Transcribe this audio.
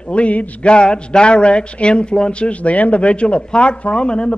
Leads, guides, directs, influences the individual apart from and in the